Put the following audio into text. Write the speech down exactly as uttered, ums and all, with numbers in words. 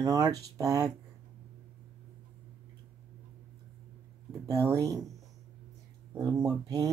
An arched back, the belly, a little more paint.